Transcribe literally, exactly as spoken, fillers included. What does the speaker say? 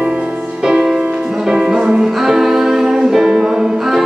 慢慢爱，慢慢爱。